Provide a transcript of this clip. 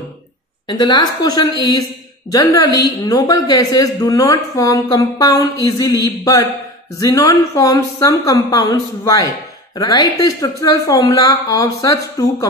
And the last question is, generally noble gases do not form compound easily, but xenon forms some compounds. Why? Write the structural formula of such two compounds.